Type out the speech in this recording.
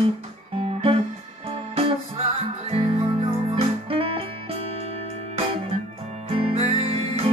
Slightly hungover.